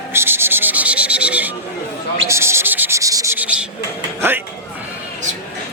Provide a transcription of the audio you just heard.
Hey.